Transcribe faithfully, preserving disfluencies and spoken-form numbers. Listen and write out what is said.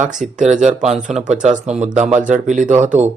લાખ સિત્તેર હજાર પાંચસો ને પચાસનો મુદ્દામાલ ઝડપી લીધો હતો.